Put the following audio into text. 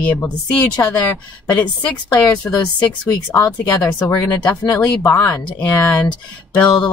Able to see each other, but it's 6 players for those 6 weeks all together. So we're going to definitely bond and build a